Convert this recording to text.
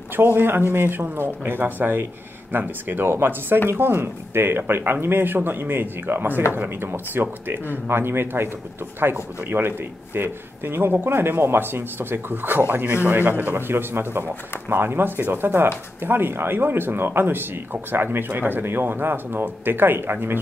長編アニメーションの映画祭なんですけど、まあ、実際日本でやっぱりアニメーションのイメージが、まあ、世界から見ても強くて、アニメ大国と言われていて、で日本国内でも、まあ、新千歳空港アニメーション映画祭とか広島とかも、まあ、ありますけど、ただやはりいわゆるそのアヌシ国際アニメーション映画祭のようなそのでかいアニメーション。